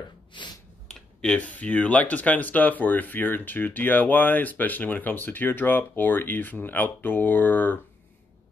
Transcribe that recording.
If you like this kind of stuff, or if you're into DIY, especially when it comes to teardrop or even outdoor